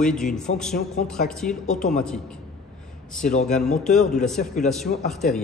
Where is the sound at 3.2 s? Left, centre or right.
Centre.